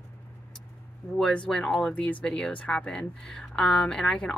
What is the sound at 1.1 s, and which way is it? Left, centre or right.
Speech, centre.